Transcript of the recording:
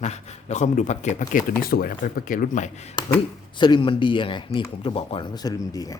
นะแล้วก็มาดูแพ็กเกจแพ็กเกจตัวนี้สวยนะเป็นแพ็กเกจรุ่นใหม่เฮ้ย slim มันดียังไง นี่ผมจะบอกก่อนว่า slim ดีไง